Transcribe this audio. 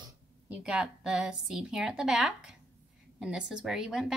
You've got the seam here at the back, and this is where you went back.